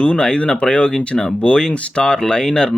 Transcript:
June 5న ప్రయోగించిన Boeing star liner.